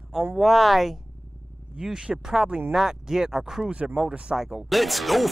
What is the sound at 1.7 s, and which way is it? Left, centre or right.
Speech, centre.